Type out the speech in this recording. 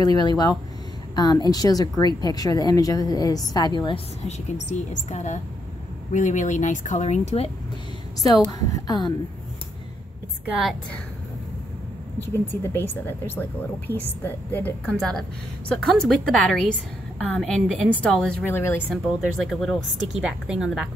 Really, really well, and shows a great picture. The image of it is fabulous. As you can see, it's got a really, really nice coloring to it. So it's got, as you can see the base of it, there's like a little piece that it comes out of. So it comes with the batteries, and the install is really, really simple. There's like a little sticky back thing on the back.